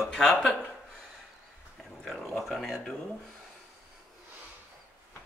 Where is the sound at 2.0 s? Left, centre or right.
Centre.